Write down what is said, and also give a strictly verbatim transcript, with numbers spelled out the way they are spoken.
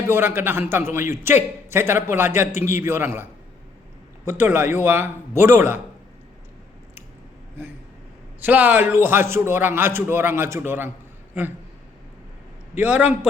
Orang kena hantam sama you. Cek, saya tak ada belajar tinggi bi orang lah. Betul lah you ah, bodoh lah. Selalu hasut orang, hasut orang, hasut orang. Eh. Dia orang.